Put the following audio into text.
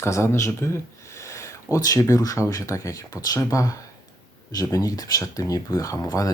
Wskazane, żeby od siebie ruszały się tak, jak im potrzeba, żeby nigdy przed tym nie były hamowane.